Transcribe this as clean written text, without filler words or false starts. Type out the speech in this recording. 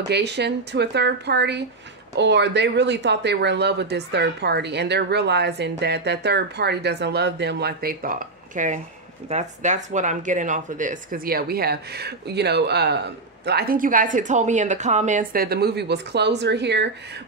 Obligation to a third party, or they really thought they were in love with this third party and they're realizing that that third party doesn't love them like they thought. Okay, that's what I'm getting off of this. Because yeah, we have, you know, I think you guys had told me in the comments that the movie was Closer here.